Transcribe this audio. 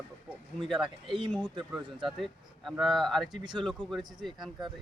ভূমিকা রাখে এই মুহূর্তে প্রয়োজন। যাতে আমরা আরেকটি বিষয় লক্ষ্য করেছি যে এখানকার।